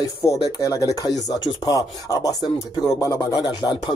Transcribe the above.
Abayi-4 beqela ke leKaizer Chiefs phaa abasemngciphekweni wokubana bangangadlali.